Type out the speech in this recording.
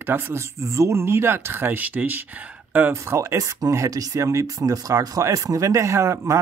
Das ist so niederträchtig. Frau Esken hätte ich Sie am liebsten gefragt. Frau Esken, wenn der Herr